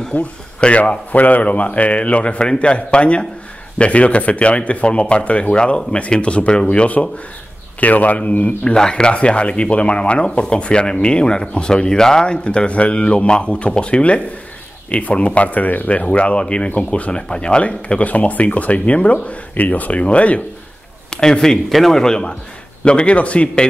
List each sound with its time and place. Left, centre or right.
0.1 s a man's voice: left
8.7 s speech: centre
21.1 s a man's voice: centre